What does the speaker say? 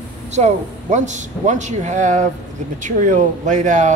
So once you have the material laid out